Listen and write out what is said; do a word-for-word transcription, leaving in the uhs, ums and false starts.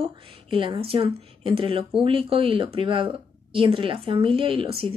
y la nación, entre lo público y lo privado, y entre la familia y los